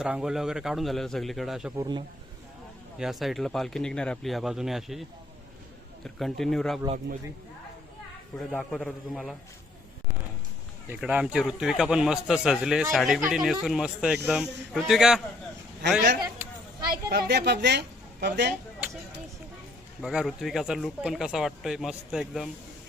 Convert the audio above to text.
रांगोळ्या वगैरे काढून झालेल्या सगळीकडे अशा पूर्ण. या साईडला पालखी निघणार आहे आपली या बाजूने अशी. तर कंटिन्यू राहा ब्लॉगमध्ये, पुढे दाखवत राहतो तुम्हाला. इकडं आमची ऋत्विका पण मस्त सजले, साडी बिडी नेसून मस्त एकदम. ऋत्विका, हाय. पब दे, पब दे, पब दे. बघा, ऋत्विकाचा लुक पण कसा वाटतोय, मस्त एकदम.